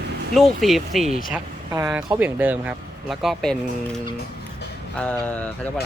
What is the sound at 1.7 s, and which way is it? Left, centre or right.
Speech, centre.